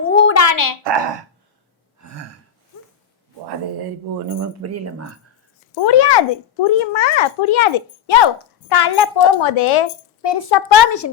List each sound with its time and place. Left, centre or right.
0.1 s a sound: left
0.4 s a sound: left
2.0 s gasp: right
4.3 s speech: right
5.8 s a woman's voice: left
6.7 s a child's voice: left
8.7 s a woman's voice: left
10.2 s a woman's voice: left
10.8 s speech: left